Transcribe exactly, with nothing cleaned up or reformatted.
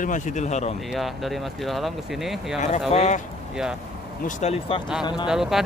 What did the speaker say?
Masjidil Haram. Iya, dari Masjidil Haram ke sini ya Mas Awi. Ya. Musdalifah di Nah, sana. Musdalifah.